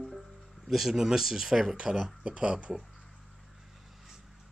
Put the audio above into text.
This is my missus' favourite colour, the purple.